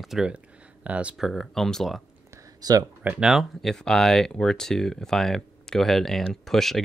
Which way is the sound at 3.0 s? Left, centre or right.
Right.